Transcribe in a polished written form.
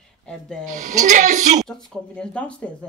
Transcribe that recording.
And then go just convenience downstairs there.